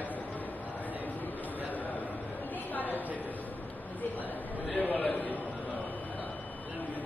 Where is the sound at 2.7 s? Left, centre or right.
Left.